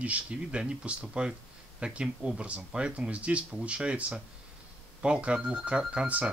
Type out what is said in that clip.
Виды, они поступают таким образом. Поэтому здесь получается палка о двух концах.